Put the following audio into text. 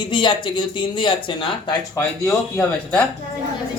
দিয়ে যাচ্ছে কিন্তু 3 দিয়ে যাচ্ছে না, তাই 6 দিয়েও কি হবে সেটা?